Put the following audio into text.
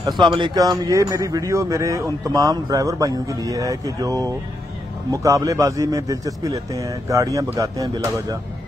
अस्सलाम वालेकुम। ये मेरी वीडियो मेरे उन तमाम ड्राइवर भाइयों के लिए है कि जो मुकाबलेबाजी में दिलचस्पी लेते हैं, गाड़ियां भगाते हैं बिला वजह।